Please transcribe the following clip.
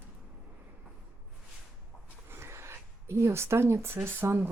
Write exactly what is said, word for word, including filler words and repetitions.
І останнє — це сан.